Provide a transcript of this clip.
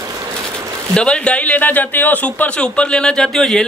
Double die लेना चाहते हो, सुपर से ऊपर लेना चाहते हो, ये।